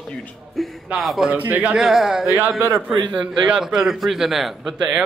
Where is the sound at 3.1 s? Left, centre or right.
Centre.